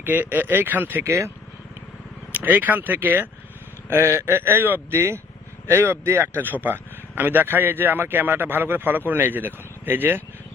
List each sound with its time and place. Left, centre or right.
0.0 s speech: right
2.3 s speech: right